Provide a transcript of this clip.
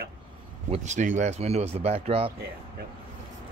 With the stained glass window as the backdrop. Yeah. Yep.